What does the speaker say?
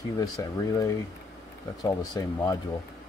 Keyless and relay, that's all the same module.